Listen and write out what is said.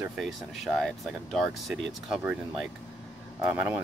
Their face in Asshai. It's like a dark city. It's covered in like, I don't want